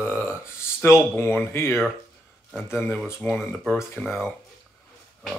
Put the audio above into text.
Stillborn here, and then there was one in the birth canal.